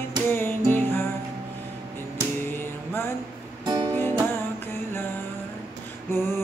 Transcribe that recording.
Maintindihan, hindi naman kinakailangan.